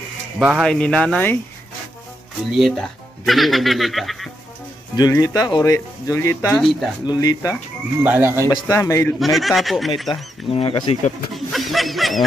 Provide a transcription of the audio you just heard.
Bahay ni Nanay Julieta. Julieta. Julieta o Julieta? Julita. Lolita. Bahala kayo. Basta may ta po, may ta mga kasikap.